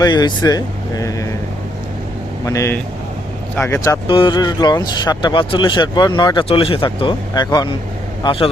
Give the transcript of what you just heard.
হয়েছে। মানে আগে চাঁদপুর লঞ্চ 7টা 45-এর পর 9টা 40-এ থাকতো, এখন আসা।